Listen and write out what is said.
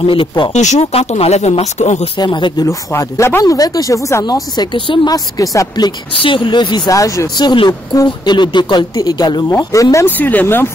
Les pores. Toujours quand on enlève un masque, on referme avec de l'eau froide. La bonne nouvelle que je vous annonce, c'est que ce masque s'applique sur le visage, sur le cou et le décolleté également, et même sur les mains.